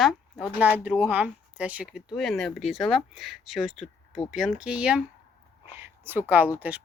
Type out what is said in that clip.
Одна і друга. Ця ще квітує, не обрізала. Ще ось тут пуп'янки є. Цю калу теж.